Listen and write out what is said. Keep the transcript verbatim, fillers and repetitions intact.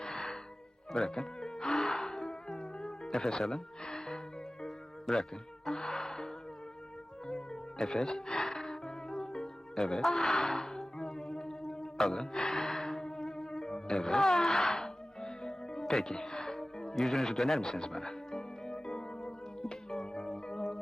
Bırakın. Nefes alın. Bırakın. Nefes. Evet. Alın. Evet. Peki. Yüzünüzü döner misiniz bana?